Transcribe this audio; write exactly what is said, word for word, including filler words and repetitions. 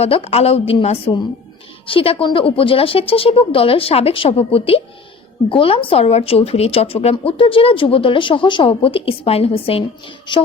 সম্পাদক আলাউদ্দিন মাসুম, সীতাকুণ্ড উপজেলা স্বেচ্ছাসেবক দলের সাবেক সভাপতি গোলাম সরওয়ার চৌধুরী, চট্টগ্রাম উত্তর জেলা যুবদলের সহ সভাপতি ইসমাইল হোসেন। সহ।